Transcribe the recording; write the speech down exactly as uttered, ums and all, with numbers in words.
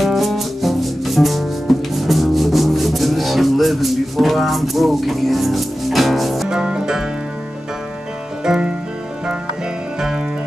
I'm gonna do some living before I'm broke again.